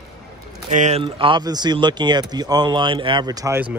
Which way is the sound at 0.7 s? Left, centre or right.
Right.